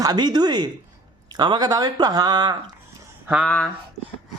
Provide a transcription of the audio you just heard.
খাবি তুই? আমাকে দাও একটু। হ্যাঁ হ্যাঁ।